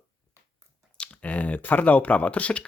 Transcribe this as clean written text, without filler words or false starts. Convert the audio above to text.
Twarda oprawa, troszeczkę.